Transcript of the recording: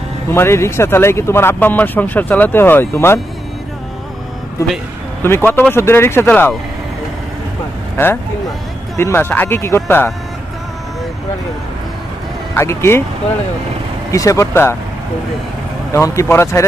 তোমার এই রিক্সা চালাই কি তোমার আব্বা আম্মার সংসার চালাতে হয় তোমার? তুমি কত বছর ধরে রিক্সা চালাও? হ্যাঁ, 3 মাস। আগে কি করতা? আগে কি কিসে পড়তা? এখন কি পড়া ছাইরা?